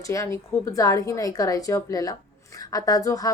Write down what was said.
आणि खूप जाडही नाही करायचे आपल्याला. आता जो हा